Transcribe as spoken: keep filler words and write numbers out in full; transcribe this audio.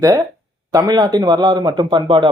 இந்த தமிழ்நாட்டின் வரலாறு மற்றும் பண்பாடு.